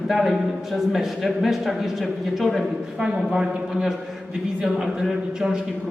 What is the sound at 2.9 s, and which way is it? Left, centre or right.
Speech, centre.